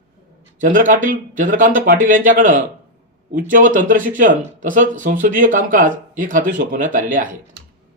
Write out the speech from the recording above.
चंद्रकांत पाटील यांच्याकडं उच्च व तंत्रशिक्षण तसंच संसदीय कामकाज हे खाते सोपवण्यात आलेले आहे.